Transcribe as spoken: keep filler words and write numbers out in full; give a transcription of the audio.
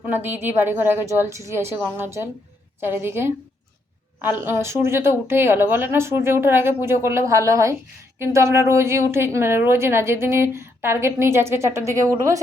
দিয়ে দিই বাড়ি ঘরে আগে জল ছিটিয়ে আসে, গঙ্গার জল চারিদিকে। আর সূর্য তো উঠেই গেল, বলে না সূর্য ওঠার আগে পুজো করলে ভালো হয়, কিন্তু আমরা রোজই উঠে, মানে রোজই না, যেদিনই টার্গেট নিই যে আজকে চারটার দিকে উঠবো।